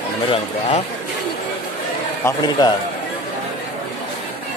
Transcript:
அந்த மாதிரி வாங்கிக்கிறோம். ஆஃப் பண்ணிருக்கா?